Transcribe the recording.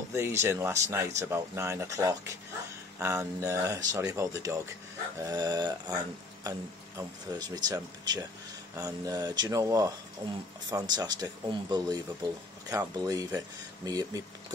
These in last night about 9 o'clock, and sorry about the dog, and there's my temperature, and do you know what? Fantastic, unbelievable. I can't believe it. Me.